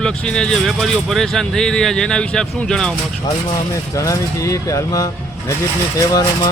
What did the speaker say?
લક્ષીને જે વેપારીઓ પરેશાન થઈ રહ્યા છે એના વિશે આપ શું જણાવવા માંગશો? હાલમાં અમે જણાવી છીએ કે હાલમાં નજીકની તહેવારોમાં.